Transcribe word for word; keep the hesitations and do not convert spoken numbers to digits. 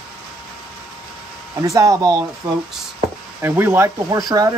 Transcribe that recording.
I'm just eyeballing it, folks. And we like the horseradish.